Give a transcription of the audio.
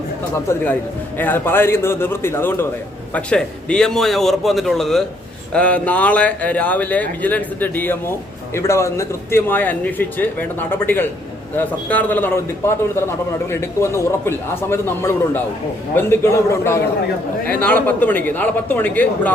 സംസാരിച്ചിട്ട് കാര്യമില്ല. അത് പറയാതിരിക്കുന്ന നിവൃത്തിയില്ല, അതുകൊണ്ട് പറയാം. പക്ഷേ DMO ഞാൻ ഉറപ്പ് വന്നിട്ടുള്ളത്, നാളെ രാവിലെ വിജിലൻസിന്റെ DMO ഇവിടെ വന്ന് കൃത്യമായി അന്വേഷിച്ച് വേണ്ട നടപടികൾ, സർക്കാർ തല നടപടി, ഡിപ്പാർട്ട്മെന്റ് തല നടപടികൾ എടുക്കുമെന്ന് ഉറപ്പിൽ ആ സമയത്ത് നമ്മളിവിടെ ഉണ്ടാവും, ബന്ധുക്കളും ഇവിടെ ഉണ്ടാകണം. നാളെ 10 മണിക്ക് ഇവിടെ.